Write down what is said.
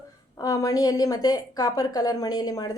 ಮಣಿಯಲ್ಲಿ ಮತ್ತು copper colour ಮಣಿಯಲ್ಲಿ ಮಾಡಿದೆ.